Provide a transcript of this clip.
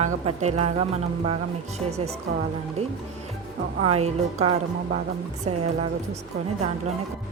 బాగా పట్టేలాగా మనం బాగా మిక్స్ చేసేసుకోవాలండి. ఆయిల్ కారము బాగా మిక్స్ అయ్యేలాగా చూసుకొని దాంట్లోనే.